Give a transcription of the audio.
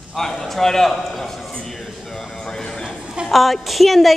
All right, I'll try it out. Can they